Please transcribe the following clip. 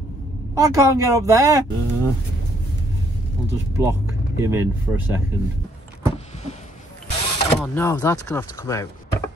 I can't get up there. I'll just block him in for a second. Oh no, that's gonna have to come out.